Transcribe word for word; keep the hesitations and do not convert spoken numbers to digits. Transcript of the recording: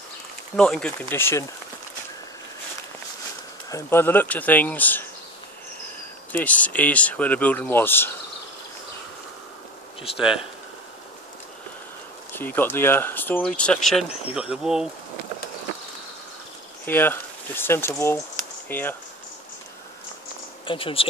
Not in good condition. And by the looks of things, this is where the building was. Just there. So you've got the uh, storage section, you've got the wall here, the centre wall here, entrance.